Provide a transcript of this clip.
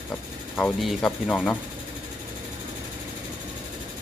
ครับเขาดีครับพี่น้องเนาะ